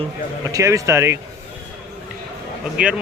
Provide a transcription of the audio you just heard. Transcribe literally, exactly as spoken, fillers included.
અઠ્યાવીસ તારીખ અગિયાર.